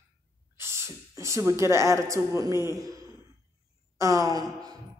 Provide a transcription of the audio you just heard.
She would get an attitude with me.